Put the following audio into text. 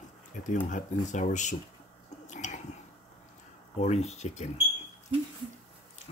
Ito yung hot and sour soup. Orange chicken.